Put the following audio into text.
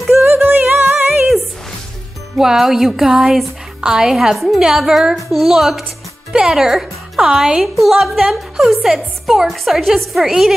Googly eyes. Wow, you guys, I have never looked better. I love them. Who said sporks are just for eating?